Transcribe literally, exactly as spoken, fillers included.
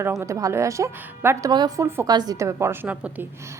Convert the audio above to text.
রহমতে ভালোই আসে, বাট তোমাকে ফুল ফোকাস দিতে হবে পড়াশোনার প্রতি।